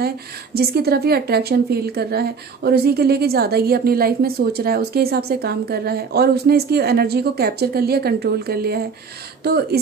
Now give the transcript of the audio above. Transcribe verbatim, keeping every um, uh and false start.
है जिसकी तरफ ये अट्रैक्शन फील कर रहा है और उसी के लेके ज़्यादा ये अपनी लाइफ में सोच रहा है, उसके हिसाब से काम कर रहा है और उसने इसकी एनर्जी को कैप्चर कर लिया, कंट्रोल कर लिया है। तो इस।